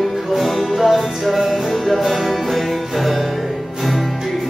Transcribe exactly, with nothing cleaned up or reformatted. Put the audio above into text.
คงรักเธอเหมือนเดิมไม่เคยเปลี่ยน